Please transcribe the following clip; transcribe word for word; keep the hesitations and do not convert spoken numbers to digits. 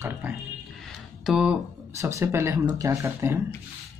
कर पाएँ। तो सबसे पहले हम लोग क्या करते हैं,